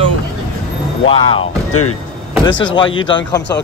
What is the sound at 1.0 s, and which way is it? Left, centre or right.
Speech, centre.